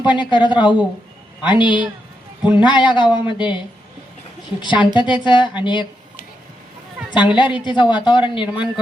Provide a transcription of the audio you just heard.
पणे करत राहू आणि पुन्हा या गावामध्ये शांततेचं आणि एक चांगल्या रीतीचं वातावरण निर्माण करू.